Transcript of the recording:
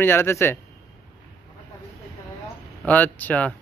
नहीं जा रहा थे से। अच्छा।